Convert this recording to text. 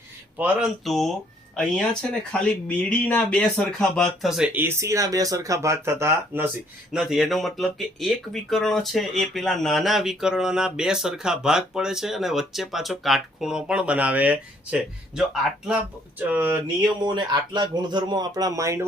પરંતુ અહીંયા છે ને ખાલી બીડી ના બે સરખા ભાગ થશે, એસી ના બે સરખા ભાગ થતા નથી. એનો મતલબ કે એક વિકર્ણ છે એ પેલા નાના વિકર્ણના બે સરખા ભાગ પડે છે અને વચ્ચે પાછો કાટખૂણો પણ બનાવે છે. જો આટલા નિયમો ને આટલા ગુણધર્મો આપણા માઇન્ડમાં.